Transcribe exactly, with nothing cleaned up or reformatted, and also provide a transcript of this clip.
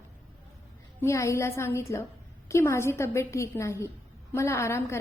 मी आईला सांगितलं की माझी तब्येत ठीक नाही, मला आराम.